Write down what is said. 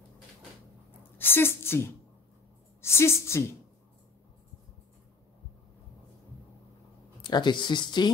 60, 60. That is 60.